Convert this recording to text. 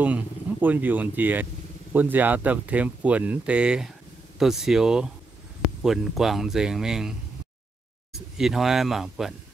Mv bun mbiungc njiec, bun nziaaux daaih tengx buonc deix douz-sioux, buonc guangc nzengc mingh. Ih hnoi mangc buatc.